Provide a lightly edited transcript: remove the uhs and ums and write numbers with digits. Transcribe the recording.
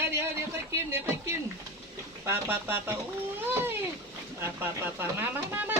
เดี๋ยว เดี๋ยวค่อยกิน เดี๋ยวค่อยกิน ปะ ปะ ปะ ปะ โอ้ย ปะ ปะ ปะ ปะ มา มา มา มา